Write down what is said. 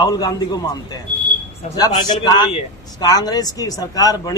राहुल गांधी को मानते हैं। जब कांग्रेस की सरकार बनी।